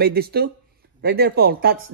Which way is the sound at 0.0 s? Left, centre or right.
Right.